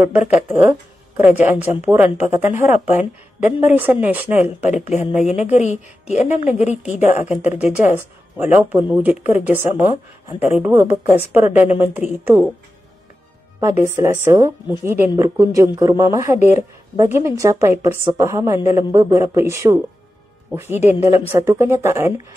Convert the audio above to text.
Berkata, kerajaan campuran Pakatan Harapan dan Barisan Nasional pada pilihan raya negeri di enam negeri tidak akan terjejas walaupun wujud kerjasama antara dua bekas Perdana Menteri itu. Pada Selasa, Muhyiddin berkunjung ke rumah Mahathir bagi mencapai persefahaman dalam beberapa isu. Muhyiddin dalam satu kenyataan